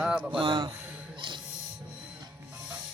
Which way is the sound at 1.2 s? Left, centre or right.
Right.